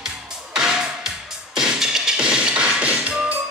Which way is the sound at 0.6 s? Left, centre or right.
Centre.